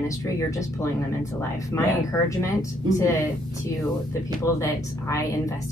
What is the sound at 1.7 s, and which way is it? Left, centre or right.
Speech, centre.